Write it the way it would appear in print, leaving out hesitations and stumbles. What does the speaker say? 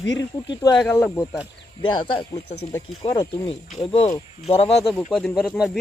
বিড়ির ফুটকি তো একাল লাগবো তার। দেখা যাক লুচ্চা সুদ্ধা কি করো তুমি, ওইব ধরা পাওয়া যাবো কয়দিন পরে তোমার।